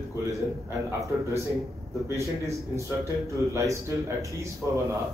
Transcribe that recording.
Collagen, and after dressing, the patient is instructed to lie still at least for 1 hour.